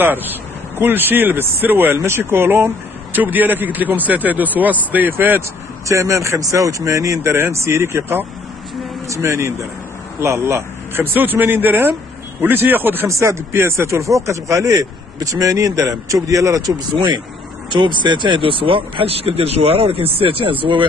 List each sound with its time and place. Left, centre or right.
0.7 s speech: right
5.9 s speech: right
13.1 s speech: right
16.7 s speech: right
17.6 s speech: right
20.4 s speech: right